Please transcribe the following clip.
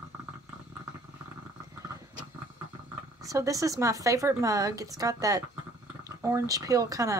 So this is my favorite mug. It's got that orange peel kind of